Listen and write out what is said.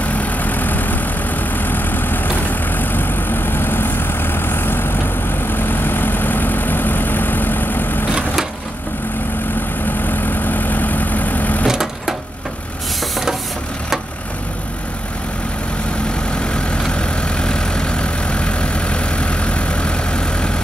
(no speech)